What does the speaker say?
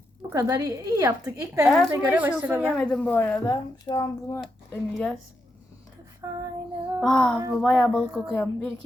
Bu kadar iyi yaptık. İlk denememize göre Hayatımda hiç yosun başarılı. yemedim bu arada. Şu an bunu deneyeceğiz. Aa, bu bayağı balık kokuyor. 1, 2,